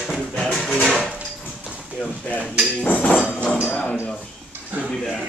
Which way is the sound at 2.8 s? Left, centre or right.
Left.